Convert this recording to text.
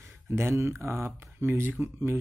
Then आप music.